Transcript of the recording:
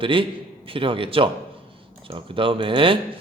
들이 필요하겠죠. 자, 그 다음에.